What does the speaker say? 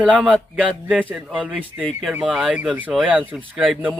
Salamat, God bless and always take care mga idol. So ayan, subscribe na muna.